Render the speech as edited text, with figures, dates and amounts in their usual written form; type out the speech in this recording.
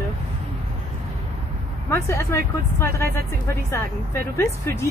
Magst du erstmal kurz zwei, drei Sätze über dich sagen, wer du bist, für die,